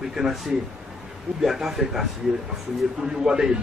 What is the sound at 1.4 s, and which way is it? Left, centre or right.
Speech, centre.